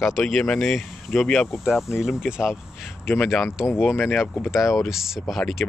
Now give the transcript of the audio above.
तो ये मैंने जो भी आपको बताया अपने इल्म के साथ जो मैं जानता हूँ वो मैंने आपको बताया, और इस पहाड़ी के।